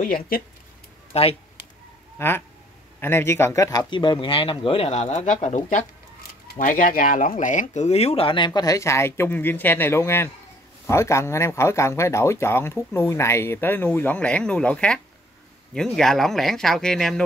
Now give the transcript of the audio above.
Dạng chích đây đó, anh em chỉ cần kết hợp với B12 5 rưỡi này là nó rất là đủ chất. Ngoài ra gà lõn lẻn cự yếu rồi anh em có thể xài chung Ginseng này luôn nha. Khỏi cần, anh em khỏi cần phải đổi chọn thuốc nuôi này tới nuôi lõn lẻn nuôi loại khác. Những gà lõn lẻn sau khi anh em nuôi.